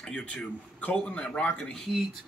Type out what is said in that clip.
YouTube. Colton at Rockin' the Heat.